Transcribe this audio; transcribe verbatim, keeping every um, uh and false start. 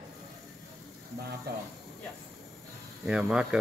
Mako. Yes. Yeah, Mako.